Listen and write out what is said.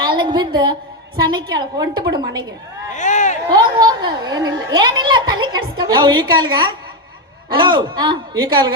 ಕಾಲಿಗೆ ಬಿದ್ದು ಸಮಯ ಕೇಳ ಹೊಂಟು ಬಿಡು ಮನೆಗೆ. ಹೋಗ್ ಹೋಗ, ಏನಿಲ್ಲ ಏನಿಲ್ಲ, ತಲೆ ಕೆಡ್ಸ್ಕೊಬೇಡ. ಯಾವ ಈ ಕಾಲ್ಗ? ಹಲೋ. ಆ. ಈ ಕಾಲ್ಗ.